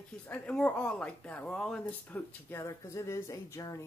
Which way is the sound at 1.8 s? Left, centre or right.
Left.